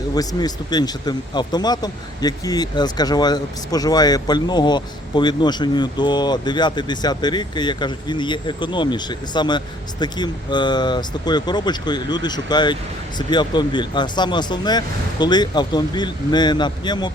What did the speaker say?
Восьмиступенчатим автоматом, який споживає пального по відношенню до 9-10 рік, як кажуть, він є економніший. І саме з такою коробочкою люди шукають собі автомобіль. А саме основне, коли автомобіль не на пневмо.